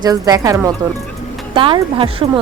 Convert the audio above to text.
Just দেখার মতন। তার ভাষ্য।